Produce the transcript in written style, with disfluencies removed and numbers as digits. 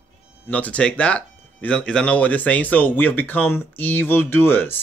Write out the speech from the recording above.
Not to take that? Is that not what they're saying? So we have become evildoers.